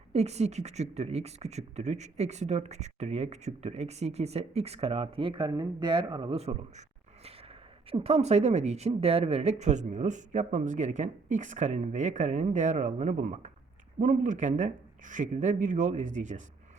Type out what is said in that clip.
Eksi 2 küçüktür x küçüktür 3, eksi 4 küçüktür y küçüktür eksi 2 ise x kare artı y karenin değer aralığı sorulmuş. Şimdi tam sayı demediği için değer vererek çözmüyoruz. Yapmamız gereken x karenin ve y karenin değer aralığını bulmak. Bunu bulurken de şu şekilde bir yol izleyeceğiz.